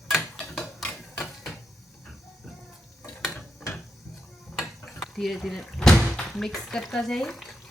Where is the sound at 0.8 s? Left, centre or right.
Centre.